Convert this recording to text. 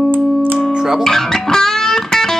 Treble.